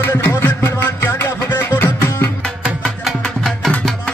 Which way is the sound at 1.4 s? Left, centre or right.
Left.